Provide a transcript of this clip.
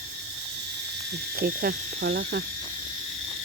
โอเคค่ะ พอแล้วค่ะ